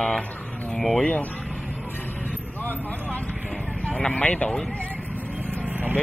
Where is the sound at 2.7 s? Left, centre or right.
Left.